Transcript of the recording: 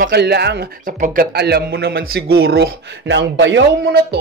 Ka lang sapagkat alam mo naman siguro na ang bayaw mo na to.